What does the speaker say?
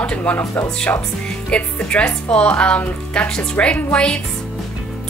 In one of those shops. It's the dress for Duchess Ravenwaves.